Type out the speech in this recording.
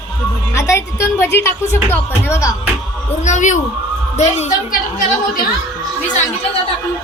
आता तिथून भजी टाकू शकतो आपण. हे बघा, पूर्ण व्ह्यू दोन्ही. एकदम गरम गरम होते हा. मी सांगितलं तर टाकून.